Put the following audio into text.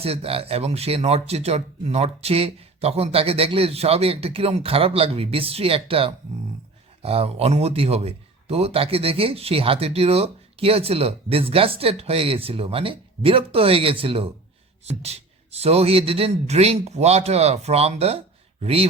এবং সে নড়ছে নড়ছে, তখন তাকে দেখলে সবই একটা কিরম খারাপ লাগবে, বিশ্রী একটা অনুভূতি হবে। তো তাকে দেখে সেই হাতিটিরও কী হয়েছিল? ডিসগাস্টেড হয়ে গেছিল, মানে বিরক্ত হয়ে গেছিল। So he didn't drink water from the river.